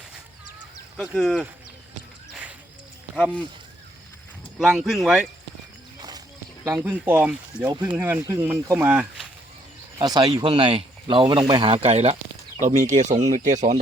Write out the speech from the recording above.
ก็คือ ทำ รังผึ้งไว้ รังผึ้งปลอม เดี๋ยวผึ้งให้มันผึ้งมันเข้ามา อาศัยอยู่ข้างใน เราไม่ต้องไปหาไกลแล้วเรามีเกสร